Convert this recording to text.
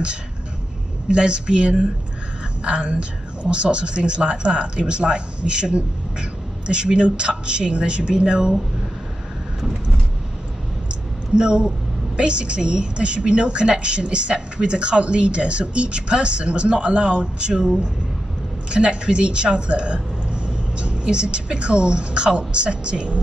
Lesbian and all sorts of things like that. It was like we shouldn't, there should be no touching, there should be no, basically there should be no connection except with the cult leader. So each person was not allowed to connect with each other. It was a typical cult setting.